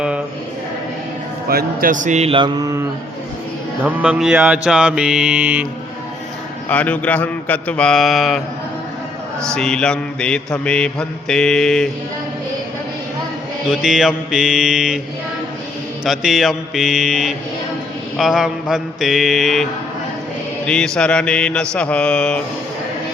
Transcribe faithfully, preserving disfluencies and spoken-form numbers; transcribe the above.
पञ्चशीलं धम्मं याचामि। अनुग्रहं कत्वा शीलं देथ मे भन्ते। द्वितीयंपि तृतीयंपि अहं भन्ते त्रिशरणेन सह।